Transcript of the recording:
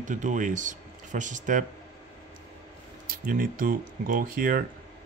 To do is, first step, you need to go here.